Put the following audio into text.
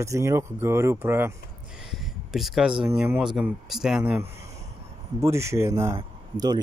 Тренировку говорю про предсказывание мозгом постоянное будущее на долю.